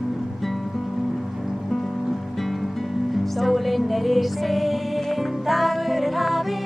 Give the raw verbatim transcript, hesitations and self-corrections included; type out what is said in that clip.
Sólin er risin, dagur er hafinn.